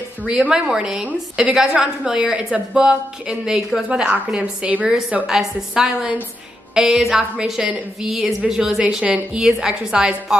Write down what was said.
Three of my mornings. If you guys are unfamiliar, it's a book and it goes by the acronym SAVERS. So S is silence, A is affirmation, V is visualization, E is exercise,